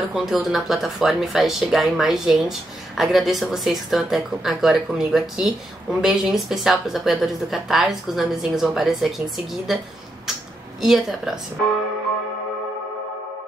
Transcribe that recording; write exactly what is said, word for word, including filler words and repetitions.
O conteúdo na plataforma e faz chegar em mais gente. Agradeço a vocês que estão até agora comigo aqui. Um beijo em especial para os apoiadores do Catarse, que os nomezinhos vão aparecer aqui em seguida. E até a próxima.